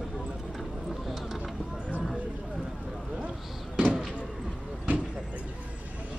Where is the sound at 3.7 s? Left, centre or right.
Right.